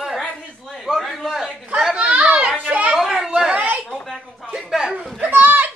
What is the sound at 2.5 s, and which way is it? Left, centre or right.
Children playing, right.